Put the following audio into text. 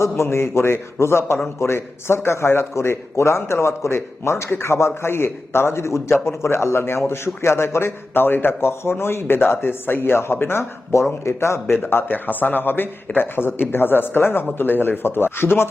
বন্দেগী করে, রোজা পালন করে, সাদকা খায়রাত করে, কোরআন তেলাওয়াত করে, মানুষকে খাবার খাইয়ে তারা যদি উদযাপন করে আল্লাহ নিয়ামতের শুকরিয়া আদায় করে, তাহলে এটা কখনোই বেদাতে সাইয়্যা হবে না, বরং এটা বেদআতে হাসানা হবে। এটা হযরত ইবনে হাজার আসকালানী রহমতুল্লাহি আলাইহির ফতোয়া। শুধুমাত্র।